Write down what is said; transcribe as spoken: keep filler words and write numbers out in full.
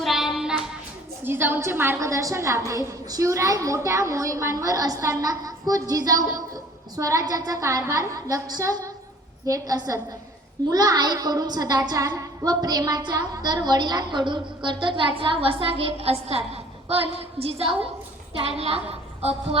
शिवरायांना जिजाऊंचे मार्गदर्शन लाभले. शिवराय मोठ्या मोहिमांवर असताना खुद जिजाऊ स्वराज्याचा कारभार लक्ष घेत असत. मुलं आईकडून सदाचार व प्रेमाचा तर वडिलांकडून कर्तव्याचा वसा घेत असतात. पण जिजाऊ त्यांना अपवाद.